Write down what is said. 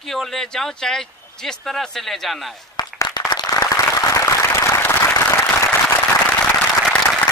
की ओर ले जाऊं, चाहे जिस तरह से ले जाना है।